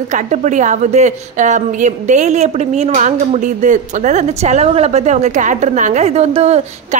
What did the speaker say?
கட்டுப்படி ஆகுது, டெய்லி எப்படி மீன் வாங்க முடியுது, அதாவது அந்த செலவுகளை பற்றி அவங்க கேட்டிருந்தாங்க. இது வந்து.